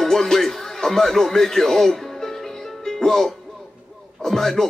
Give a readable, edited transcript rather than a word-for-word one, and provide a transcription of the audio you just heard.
One way, I might not make it home. Well, I might not.